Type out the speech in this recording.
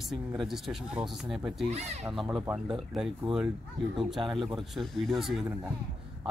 Nursing registration പ്രോസസ്സിനെ പറ്റി നമ്മൾ പണ്ട് ഡെൽക്ക് വേൾഡ് യൂട്യൂബ് ചാനലിൽ കുറച്ച് വീഡിയോസ് ചെയ്തിട്ടുണ്ടായിരുന്നു.